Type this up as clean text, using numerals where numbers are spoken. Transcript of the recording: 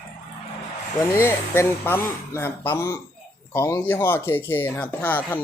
ตัวนี้เป็นปั๊มนะครับปั๊มของยี่ห้อ KK นะครับ ถ้าท่าน